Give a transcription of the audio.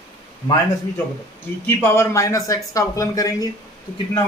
Minus B चौक ई की power minus x का अवकलन करेंगे तो कितना?